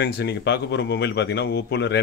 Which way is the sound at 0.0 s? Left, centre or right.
Left.